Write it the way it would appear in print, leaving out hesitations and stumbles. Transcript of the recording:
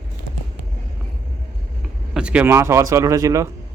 আজকে মা সকাল সকাল উঠেছিল।